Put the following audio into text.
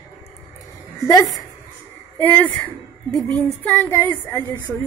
This is the beans plant, guys. I'll just show you.